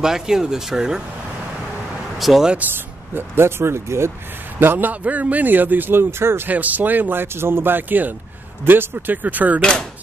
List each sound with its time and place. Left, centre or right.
0.0 s speech: centre
2.1 s speech: centre
2.6 s speech: right
3.2 s speech: right
4.6 s a man's voice: right
6.5 s a man's voice: right
9.6 s speech: centre